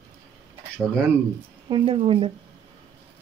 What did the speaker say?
مش هغني. والنبي والنبي.